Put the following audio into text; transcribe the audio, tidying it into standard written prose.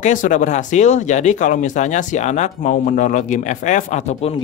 Oke, sudah berhasil. Jadi kalau misalnya si anak mau mendownload game FF ataupun